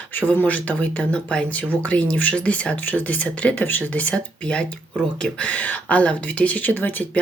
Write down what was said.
Що ви можете вийти на пенсію в Україні в 60, в 63 та в 65 років. Але в 2025